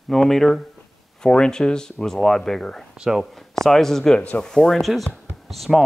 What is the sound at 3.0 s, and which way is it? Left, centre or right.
Speech, centre.